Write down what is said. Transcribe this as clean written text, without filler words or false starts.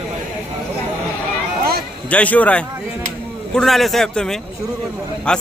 जय शिवराय. कुठून आले साहेब तुम्ही?